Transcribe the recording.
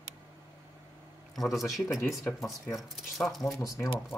Водозащита 10 атмосфер. В часах можно смело плавать.